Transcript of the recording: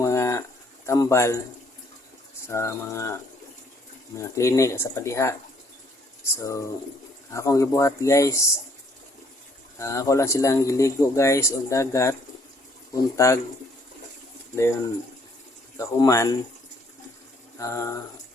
Mga tambal sa mga clinic sa padiha. So akong gibuhat, guys, ako lang silang giligo, guys, og dagat buntag, dayon kahuman.